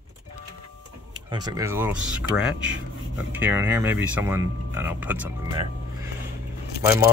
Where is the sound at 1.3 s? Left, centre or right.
Centre.